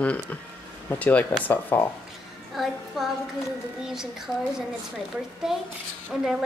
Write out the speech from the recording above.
What do you like best about fall? I like fall because of the leaves and colors, and it's my birthday. And I